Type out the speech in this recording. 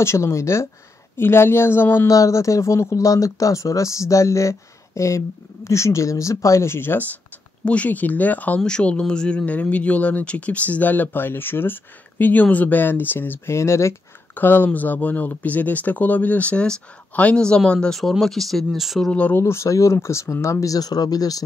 Açılımıydı. İlerleyen zamanlarda telefonu kullandıktan sonra sizlerle düşüncelerimizi paylaşacağız. Bu şekilde almış olduğumuz ürünlerin videolarını çekip sizlerle paylaşıyoruz. Videomuzu beğendiyseniz beğenerek kanalımıza abone olup bize destek olabilirsiniz. Aynı zamanda sormak istediğiniz sorular olursa yorum kısmından bize sorabilirsiniz.